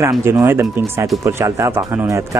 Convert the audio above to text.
ગ્રામજનોએ dumping site ઉપર ચાલતા વાહનોને અટકાવી.